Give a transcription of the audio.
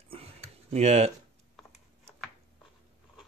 We got.